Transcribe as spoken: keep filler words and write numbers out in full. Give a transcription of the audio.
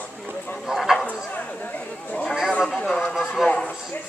რომ გაუთვალისწინოთ. მთლიანად უნდა ანაზღაუროს.